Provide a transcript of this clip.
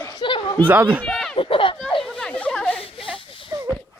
Za...